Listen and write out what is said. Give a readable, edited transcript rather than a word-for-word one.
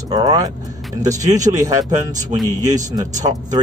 Alright, and this usually happens when you're using the top 3